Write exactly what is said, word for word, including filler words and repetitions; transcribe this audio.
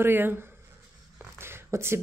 Вот.